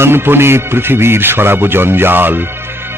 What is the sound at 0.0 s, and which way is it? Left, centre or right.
Speech, right.